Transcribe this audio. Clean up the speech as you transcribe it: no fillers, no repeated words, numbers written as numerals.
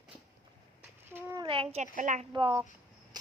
แรงจัดประหลัดบอก